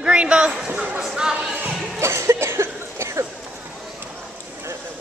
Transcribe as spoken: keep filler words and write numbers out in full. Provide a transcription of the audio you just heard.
Greenville.